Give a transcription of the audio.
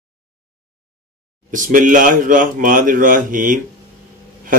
बिस्मिल्लाहिर्रहमानिर्रहीम।